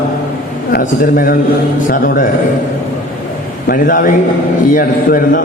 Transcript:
സുധീർ മേനോൻ സാറിനോട് വനിതാ വിങ് ഈ അടുത്ത് വരുന്ന